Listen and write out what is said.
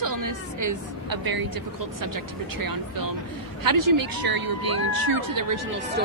Illness is a very difficult subject to portray on film. How did you make sure you were being true to the original story?